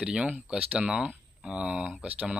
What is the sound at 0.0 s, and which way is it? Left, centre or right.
Speech, right.